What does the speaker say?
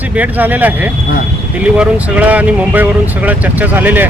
भेट झालेलं आहे. दिल्लीवरून सगळं आणि मुंबईवरून सगळं चर्चा झालेली आहे.